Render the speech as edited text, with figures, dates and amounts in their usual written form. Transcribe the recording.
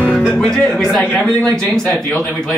We did. We sang everything like James Hetfield, and we played.